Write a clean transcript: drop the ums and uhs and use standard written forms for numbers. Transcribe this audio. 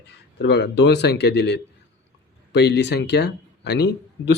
तर बघा, दोन संख्या दिलेत, पहिली संख्या आणि दुसरी.